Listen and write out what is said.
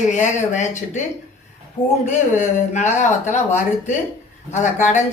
வேக வச்சுட்டு பூண்டு மிளகா வத்தலாம் வறுத்து அதை கடைஞ்சி.